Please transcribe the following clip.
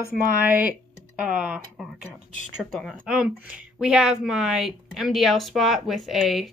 My oh god, I just tripped on that. We have my MDL spot with a